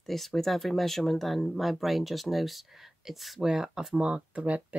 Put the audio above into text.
This with every measurement, and my brain just knows it's where I've marked the red bit.